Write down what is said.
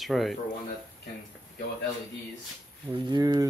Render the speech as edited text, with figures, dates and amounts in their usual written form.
That's right. For one that can go with LEDs. We